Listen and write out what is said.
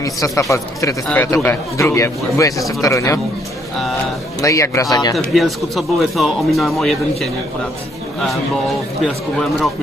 Mistrzostwa Polski, które to jest twoje Drugie. ATP? Drugie. Byłeś jeszcze w Toruniu? No i jak wrażenia? A te w Bielsku co były, to ominąłem o jeden dzień akurat, bo w Bielsku byłem rok.